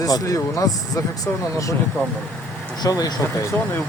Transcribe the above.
Зі слів, у нас зафіксовано на бодікамеру. Що ви шукаєте? Зафіксовано.